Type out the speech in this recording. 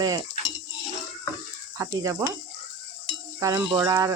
ফাটি যাব, কাৰণ বৰাৰ।